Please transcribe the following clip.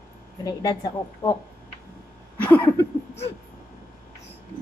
Wala edad sa ok-ok.